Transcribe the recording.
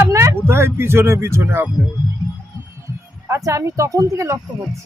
আপনার? কোথায় পিছনে পিছনে আপনি? আচ্ছা, আমি তখন থেকে লক্ষ্য করছি।